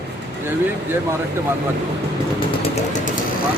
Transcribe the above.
जय भीम, जय महाराष्ट्र बांधवांनो.